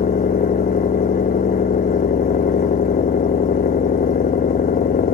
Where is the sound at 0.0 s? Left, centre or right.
Left.